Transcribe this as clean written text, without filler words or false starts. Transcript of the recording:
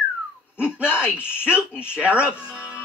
Nice shooting, Sheriff.